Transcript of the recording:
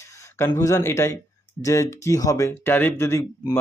confusion এটাই যে কি হবে, ট্যারিফ যদি